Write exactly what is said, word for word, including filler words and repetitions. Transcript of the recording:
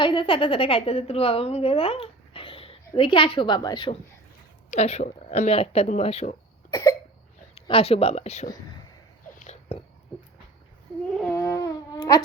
সেটা সেটা খাইতেছে তোর বাবা মুখে। দেখি, আসো বাবা, আসো আসো, আমি আরেকটা তুমি, আসো আসো বাবা, আসো। আচ্ছা।